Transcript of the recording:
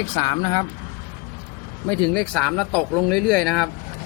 ข3นะครับ ไม่ถึงเลข3แล้วตกลงเรื่อยๆนะครับ